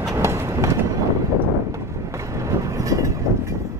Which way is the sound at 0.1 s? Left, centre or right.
Right.